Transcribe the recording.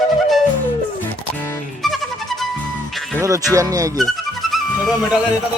ধরো চেয়ার নিয়ে গিয়ে। ছোট মেটালের এটা তো।